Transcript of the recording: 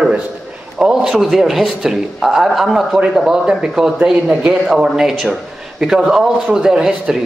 All through their history, I'm not worried about them because they negate our nature. Because all through their history,